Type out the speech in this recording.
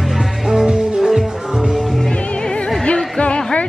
You gon' hurt.